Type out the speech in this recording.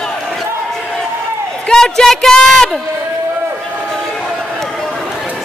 Go, Jacob!